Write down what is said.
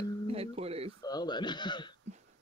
Headquarters. Well then.